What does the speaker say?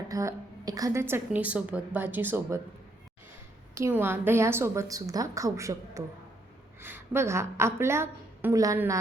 एखाद्या चटणीसोबत, भाजीसोबत किंवा दह्यासोबतसुद्धा खाऊ शकतो. बघा, आपल्या मुलांना.